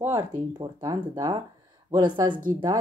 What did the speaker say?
Foarte important, da? Vă lăsați ghidați.